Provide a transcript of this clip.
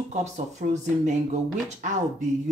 Cups of frozen mango, which I'll be